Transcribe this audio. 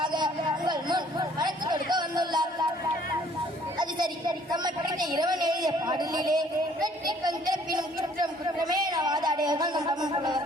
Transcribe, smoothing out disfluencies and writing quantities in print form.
உங்கள் முன் வழக்கு தொடுக்க வந்துள்ளார். அது சரி, நம்மை படைத்த இறைவன் எழுதிய பாடலிலே வெற்றி கண் திறப்பினும் குற்றம் குற்றமே என வாதாடியவர்கள் நம் தமிழ் புலவர்.